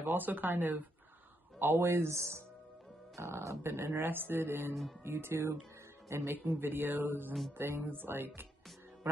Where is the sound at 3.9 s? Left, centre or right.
Right.